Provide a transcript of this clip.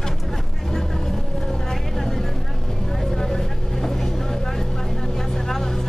Traerla de la.